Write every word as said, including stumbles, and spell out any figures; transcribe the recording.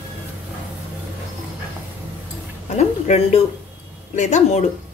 మనం రెండు లేదా మూడు.